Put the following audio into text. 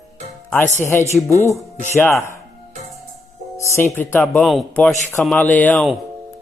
Ice Red Bull, já. Sempre tá bom, Porsche Camaleão.